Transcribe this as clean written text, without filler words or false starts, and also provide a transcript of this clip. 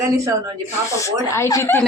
ಒಂಜಿ ಪಾಪ ಬೋಡ. ಐಟಿತ್ತಿನ.